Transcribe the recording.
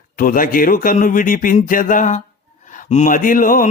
తుదకెరుకను విడిపించదా మదిలో.